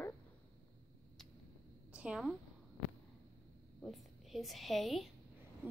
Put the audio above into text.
Tim with his hay.